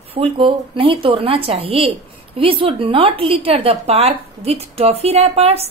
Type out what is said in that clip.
फूल को नहीं तोड़ना चाहिए। We should not litter the park with toffee wrappers.